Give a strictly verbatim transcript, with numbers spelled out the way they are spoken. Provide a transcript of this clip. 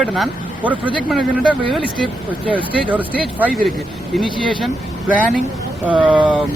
நான் ஒரு project management ஏழு ஸ்டேஜ் ஸ்டேஜ் ஒரு ஸ்டேஜ் ஃபைவ் இருக்கு. Initiation, planning.